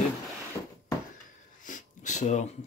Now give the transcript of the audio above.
So